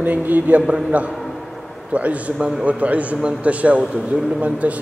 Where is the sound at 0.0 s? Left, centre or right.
Right.